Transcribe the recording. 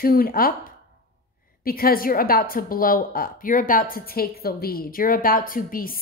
Tune up, because you're about to blow up. You're about to take the lead. You're about to be